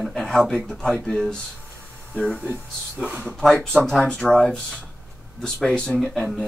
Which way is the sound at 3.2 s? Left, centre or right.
Centre.